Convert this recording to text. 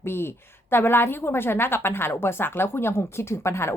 แต่เวลาที่คุณเผชิญหน้ากับปัญหาและอุปสรรคแล้วคุณยังคงคิดถึงปัญหาและ